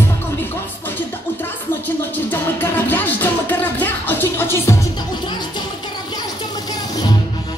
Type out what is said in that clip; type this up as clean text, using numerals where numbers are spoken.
Испокон веков, с ночи до утра, с ночи ночи ждем мы корабля, ждем мы корабля, очень-очень с ночи до утра, ждем мы корабля, ждем мы корабля.